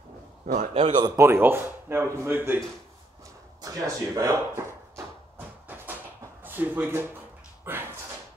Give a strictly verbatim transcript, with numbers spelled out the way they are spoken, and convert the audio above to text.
Right, now we've got the body off. Now we can move the chassis about. See if we can.